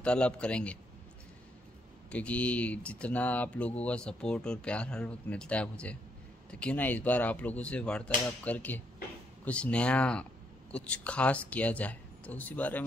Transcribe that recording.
वार्तालाप करेंगे, क्योंकि जितना आप लोगों का सपोर्ट और प्यार हर वक्त मिलता है मुझे, तो क्यों ना इस बार आप लोगों से वार्तालाप करके कुछ नया, कुछ खास किया जाए। तो उसी बारे में।